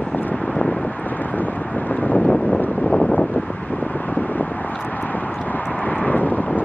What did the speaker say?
(no speech)